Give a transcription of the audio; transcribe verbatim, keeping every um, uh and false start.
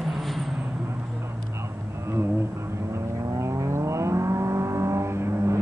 (no speech)